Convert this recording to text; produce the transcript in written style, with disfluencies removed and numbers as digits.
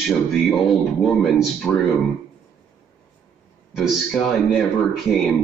Of the old woman's broom. The sky never came.